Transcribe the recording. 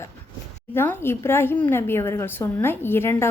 இதுதான் இப்ராஹிம் நபி அவர்கள் சொன்ன இரண்டாவது.